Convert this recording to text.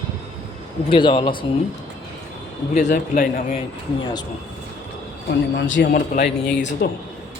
উপরে যাওয়া লাগছে, মুই উপরে যায় ফ্লাই নামে নিয়ে আসবো। মানে মানসি আমার ফ্লাই নিয়ে গেছে তো।